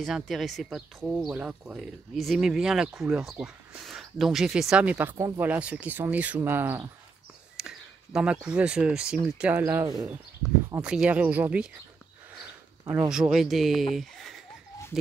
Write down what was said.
Intéressait pas trop, voilà quoi. Ils aimaient bien la couleur, quoi. Donc j'ai fait ça, mais par contre, voilà, ceux qui sont nés dans ma couveuse Simuka, là, entre hier et aujourd'hui. Alors j'aurai des